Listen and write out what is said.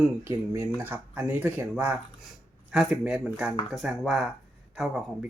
กลิ่นมิ้นท์นะครับ อันนี้ก็เขียนว่า 50 เมตรเหมือนกัน ก็แสดงว่าเท่ากับของ